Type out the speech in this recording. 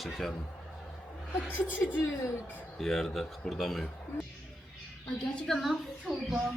Şeker mi? Ha, küçücük. Yerde kıpırdamıyor. Ay gerçekten ne yapıyor ki orada?